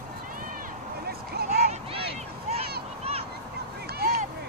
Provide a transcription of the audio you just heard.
Let's come out,